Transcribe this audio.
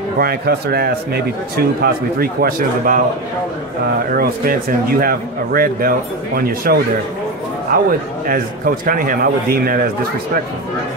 Brian Custer asked maybe two, possibly three questions about Errol Spence, and you have a red belt on your shoulder. I would, as Coach Cunningham, I would deem that as disrespectful.